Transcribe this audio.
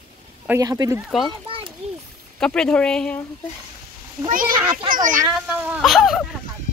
और यहाँ पे लुक्का कपड़े धो रहे हैं यहाँ पे।